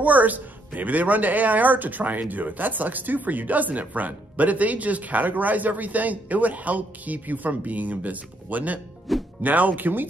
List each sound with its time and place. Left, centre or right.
0.0 s speech: right